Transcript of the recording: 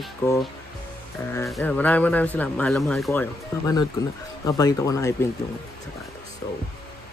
Ko. At ayun, maraming maraming salamat. Mahal na mahal ko kayo. Papanood ko na, papakita ko na kay Pint yung sapatos. So,